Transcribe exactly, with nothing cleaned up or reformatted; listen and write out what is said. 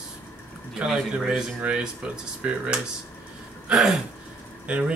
Kind of like The Amazing Race, but it's a spirit race. And we.